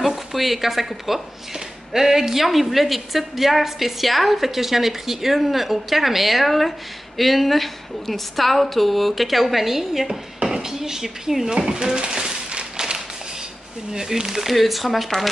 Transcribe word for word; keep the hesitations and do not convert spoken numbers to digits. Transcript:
Va couper quand ça coupera. Euh, Guillaume, il voulait des petites bières spéciales, fait que j'en ai pris une au caramel, une, une stout au cacao vanille, puis j'ai pris une autre, une, une, euh, du fromage, pardon.